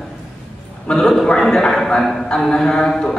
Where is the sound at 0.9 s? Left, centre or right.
Centre.